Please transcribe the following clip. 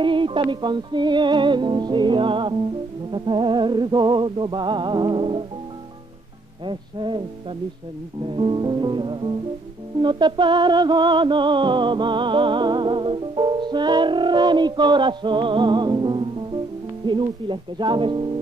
Grita mi conciencia, no te perdono más. Es esta mi sentencia, no te perdono más. Cerré mi corazón, inútil es que llames.